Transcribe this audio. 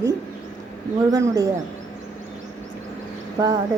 முருகனுடைய பாடல்.